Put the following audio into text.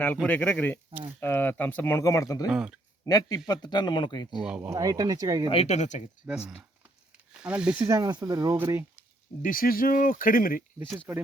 4.5 ಎಕರೆಗೆ ರೀ. ಥಮ್ಸಪ್ ಮೊಣ್ಕೊ ಮಾಡ್ತಾನೆ ರೀ. ನೆಟ್ 20 ಟನ್ ಮೊಣಕ ಐತಿ. 5 ಟನ್ ಹೆಚ್ಚಿಗೆ ಆಗಿದೆ. 5 ಟನ್ ಹೆಚ್ಚಾಗೈತಿ. ಬೆಸ್ಟ್. ಆಮೇಲೆ ಡಿಸೀಸ್ ಹೆಂಗೆ ಅನಿಸ್ತದ ರೋಗ ರೀ? ಡಿಸೀಸು ಕಡಿಮೆ ರೀ. ಡಿಸೀಸ್ ಕಡಿಮೆ.